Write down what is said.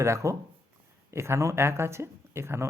দেখো, এখানেও 1 আছে, এখানেও।